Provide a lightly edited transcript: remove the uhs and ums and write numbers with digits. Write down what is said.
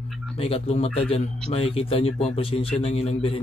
May ikatlong mata dyan, makikita niyo po ang presensya ng Inang Birhen.